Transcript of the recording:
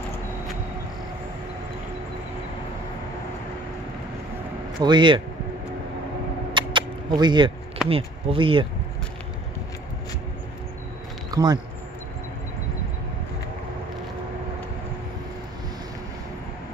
Over here. Over here. Come here. Over here. Come on.